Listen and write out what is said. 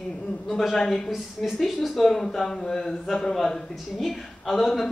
Ну, бажання якусь містичну сторону там запровадити чи ні. Але от,